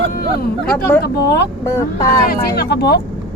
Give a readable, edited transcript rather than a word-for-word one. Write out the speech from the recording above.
มีต้นกระบอก เบิกป่าใหม่ ที่มากระบอก